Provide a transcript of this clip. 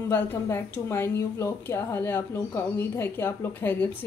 Welcome back to my new vlog. क्या हाल है आप लोगों का? उम्मीद है कि आप लोग खैरियत से।